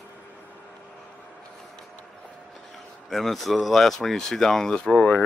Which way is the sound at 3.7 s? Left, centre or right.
Centre.